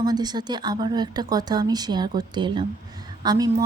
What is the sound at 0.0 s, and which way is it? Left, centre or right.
A woman's voice, centre.